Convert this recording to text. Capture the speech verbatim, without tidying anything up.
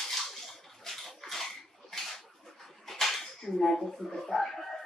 And I just need the